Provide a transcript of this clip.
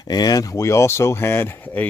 And we also had a